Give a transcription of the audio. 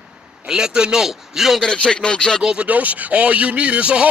And let them know you don't gotta take no drug overdose. All you need is a hoe.